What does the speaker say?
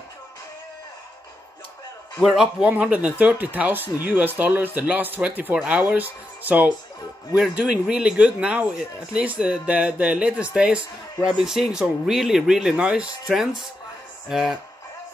We're up 130,000 US dollars the last 24 hours. So we're doing really good now, at least the latest days where I've been seeing some really, really nice trends.